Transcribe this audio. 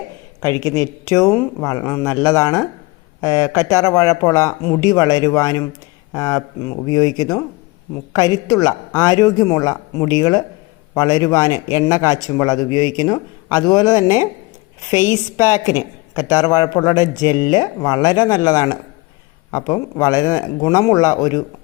കഴിക്കുന്ന ഏറ്റവും നല്ലതാണ്. കറ്റാർ വാഴപ്പോള മുടി വളരുവാനും ഉപയോഗിക്കുന്നു. കരുത്തുള്ള ആരോഗ്യമുള്ള മുടികൾ വളരുവാൻ എണ്ണ കാച്ചുമ്പോൾ അത് ഉപയോഗിക്കുന്നു. അതുപോലെ തന്നെ ഫേസ് പാക്കിന് കറ്റാർ വാഴപ്പോളയുടെ ജെല്ല് വളരെ നല്ലതാണ്. അപ്പം വളരെ ഗുണമുള്ള ഒരു.